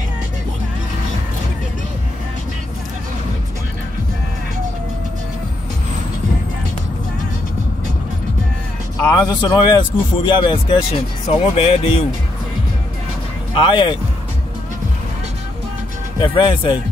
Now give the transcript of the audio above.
Aha nso so no wɔyɛ sukuufoɔ bi aba excursion sɛ wɔn bɛyɛ de o. Ayɛ yɛfrɛ no sɛ.